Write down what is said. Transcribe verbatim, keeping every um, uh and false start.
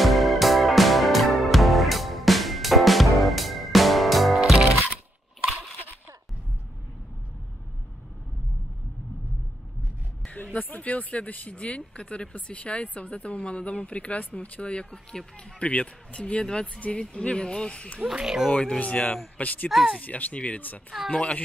Наступил следующий день, который посвящается вот этому молодому прекрасному человеку в кепке. Привет. Тебе двадцать девять лет. Ой, друзья, почти тридцать, аж не верится. Но